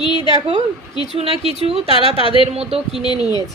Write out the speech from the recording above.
কি দেখো, কিছু না কিছু তারা তাদের মতো কিনে নিয়েছে।